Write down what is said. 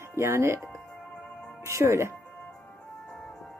Yani şöyle.